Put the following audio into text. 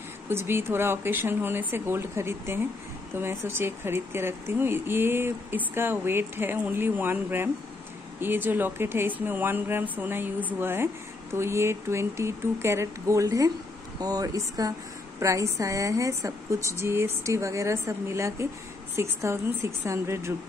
कुछ भी थोड़ा ओकेशन होने से गोल्ड खरीदते हैं, तो मैं सोची एक खरीद के रखती हूँ। ये इसका वेट है ओनली 1 ग्राम। ये जो लॉकेट है इसमें 1 ग्राम सोना यूज हुआ है, तो ये 22 कैरेट गोल्ड है और इसका प्राइस आया है सब कुछ GST वगैरह सब मिला के 6600 रुपीज़।